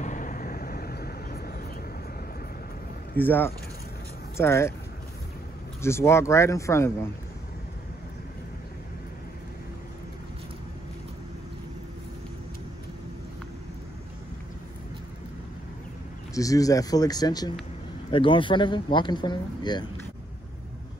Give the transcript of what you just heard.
He's out. It's all right. Just walk right in front of him. Just use that full extension. Or go in front of him. Walk in front of him. Yeah.